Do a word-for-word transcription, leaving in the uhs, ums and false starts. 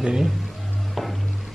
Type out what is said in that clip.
Ini.